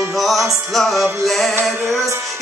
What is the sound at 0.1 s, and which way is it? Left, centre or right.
Music, centre.